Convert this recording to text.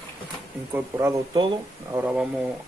Incorporado todo, ahora vamos